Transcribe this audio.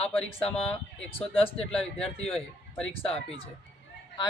આ પરીક્ષામાં 110 જેટલા વિદ્યાર્થીઓએ પરીક્ષા આપી છે. આ